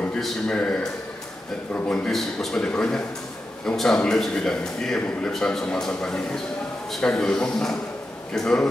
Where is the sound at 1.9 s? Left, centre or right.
Centre.